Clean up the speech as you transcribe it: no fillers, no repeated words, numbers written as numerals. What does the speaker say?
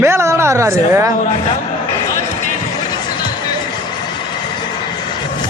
மேல தானே ஆடுறாரு. ஒரு ஆட்டம்.